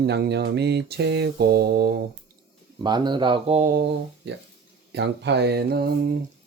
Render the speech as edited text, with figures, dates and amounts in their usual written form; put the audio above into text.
양념이 최고. 마늘하고 양파에는.